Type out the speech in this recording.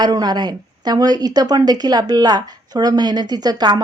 होणार आहे. त्यामुळे इथं पण देखील आपल्याला थोडं मेहनतीचं काम.